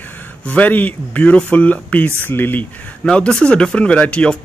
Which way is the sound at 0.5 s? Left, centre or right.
Left.